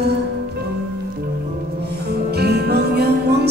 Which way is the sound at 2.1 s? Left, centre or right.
Right.